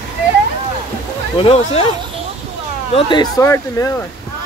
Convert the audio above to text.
Olhou você? Não tem sorte mesmo.